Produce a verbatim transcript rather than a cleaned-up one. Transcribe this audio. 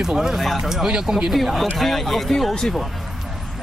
舒服啊！去咗公園個 feel 個 feel 個 feel 好舒服。